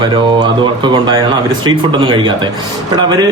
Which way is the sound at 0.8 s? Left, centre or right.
Centre.